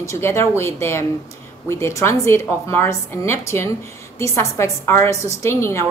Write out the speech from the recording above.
Together with the transit of Mars and Neptune, these aspects are sustaining our